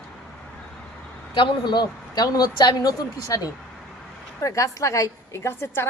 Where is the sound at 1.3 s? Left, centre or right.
Left.